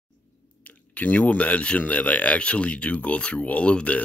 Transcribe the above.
Can you imagine that I actually do go through all of this?